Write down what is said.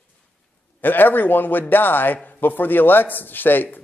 And everyone would die, but for the elect's sake,